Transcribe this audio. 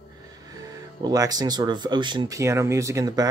Relaxing sort of ocean piano music in the back.